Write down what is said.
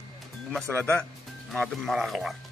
Bu məsələdə maddi marağı var.